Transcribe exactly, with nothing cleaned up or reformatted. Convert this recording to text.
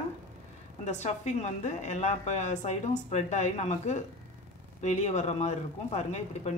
அந்த ஸ்டஃபிங் வந்து எல்லா சைடும் ஸ்ப்ரெட் ஆகி நமக்கு வெளியே வர்ற மாதிரி இருக்கும். பாருங்கள், இப்படி பண்ணி.